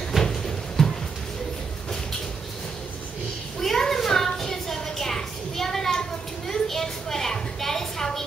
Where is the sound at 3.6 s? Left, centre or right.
Centre.